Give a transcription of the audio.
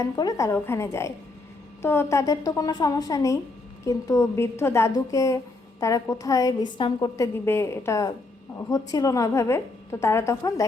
করে তারা ওখানে যায়। তো তাদের তো কোনো সমস্যা নেই, কিন্তু বৃদ্ধ দাদুকে তারা কোথায় বিশ্রাম করতে দিবে এটা হচ্ছিল না ওভাবে। তো তারা তখন।